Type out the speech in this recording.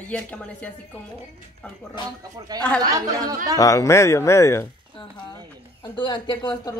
Ayer que amanecí así como algo ronca. Porque Ah, medio, medio. Ajá. Anduve antier con esto.